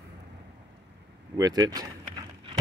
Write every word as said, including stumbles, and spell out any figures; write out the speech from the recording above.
with it.